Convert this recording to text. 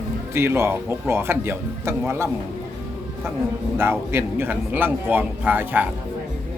สี่ล้อหกล้อคันเดียว ทั้งหมอลำ ทั้งดาวเต้นอยู่หั่น ลังกองผ้าฉาด